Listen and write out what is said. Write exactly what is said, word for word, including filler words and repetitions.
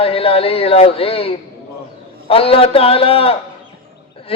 আলিয়্যিল আযীম। আল্লাহ তাআলা।